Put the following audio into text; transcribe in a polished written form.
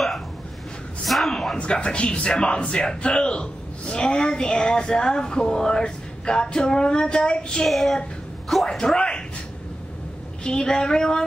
Well, someone's got to keep them on their toes. Yes, yes, of course. Got to run a tight ship. Quite right. Keep everyone